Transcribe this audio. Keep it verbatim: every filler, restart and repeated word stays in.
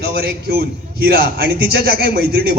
एकावर एक घेऊन हिरा आणि तिच्या ज्या काही मैत्रिणी.